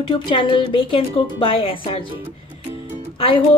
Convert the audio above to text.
YouTube channel Bake and Cook by SRJ. I hope